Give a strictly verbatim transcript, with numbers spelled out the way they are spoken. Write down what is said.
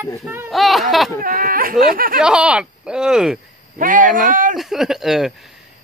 สุดยอดเออ งานนะ เออ.